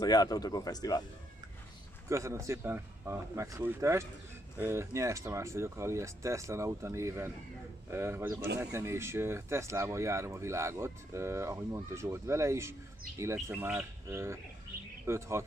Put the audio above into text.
A Járt Autókon Fesztivál. Köszönöm szépen a megszólítást. Nyers Tamás vagyok, alias Tesla Nauta néven vagyok a neten, és Teslával járom a világot, ahogy mondta Zsolt, vele is, illetve már 5-6